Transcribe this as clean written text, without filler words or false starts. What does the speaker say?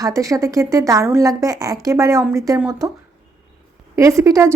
ভাতের সাথে খেতে দারুণ লাগবে, একেবারে অমৃতের মতো। রেসিপিটা।